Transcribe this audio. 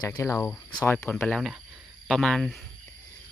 จากที่เราซอยผลไปแล้วเนี่ย ประมาณ